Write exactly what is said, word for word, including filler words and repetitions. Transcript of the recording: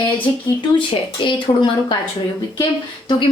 જે કીટું છે એ થોડું મારું કાચું રહ્યું. કેમ તો કે